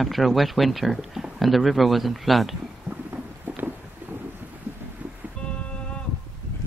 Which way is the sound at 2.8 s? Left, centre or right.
Right.